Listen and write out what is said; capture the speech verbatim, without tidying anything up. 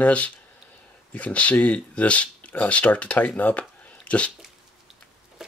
This, you can see this uh, start to tighten up just.